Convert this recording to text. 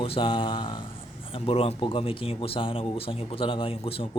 Sa number 1 po, gamitin nyo po sa nagugustuhan nyo po talaga yung gusto po.